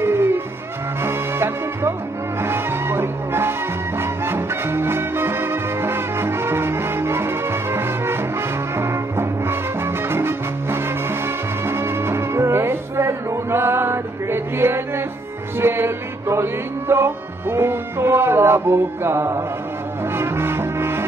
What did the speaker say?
Canten todos, corito. Ese lunar que tienes, cielito lindo, junto a la boca.